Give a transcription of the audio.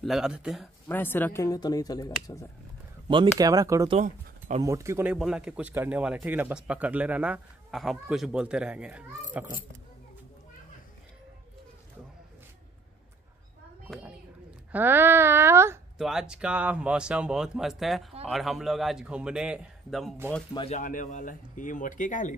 लगा देते हैं। मैं ऐसे रखेंगे तो नहीं चलेगा अच्छा से। मम्मी कैमरा करो तो, और मोटकी को नहीं बोलना कि कुछ करने वाला है, ठीक है ना, बस पकड़ ले रहना, हम कुछ बोलते रहेंगे। पकड़ो। तो कोई आ रही। हाँ। तो आज का मौसम बहुत मस्त है और हम लोग आज घूमने एकदम बहुत मजा आने वाला है। ये मोटकी का ली?